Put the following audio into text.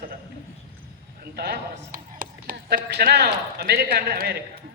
ಅಂತ ಮನಸ್ಸು. ತಕ್ಷಣ ಅಮೆರಿಕ ಅಂದ್ರೆ ಅಮೆರಿಕ.